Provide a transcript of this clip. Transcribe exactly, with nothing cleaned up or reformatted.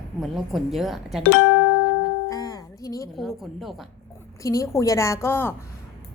เหมือนเราขนเยอะอะอาจารย์ อ่าแล้วทีนี้ครู เหมือนเราขนดกอ่ะ ทีนี้ครูยาดาก็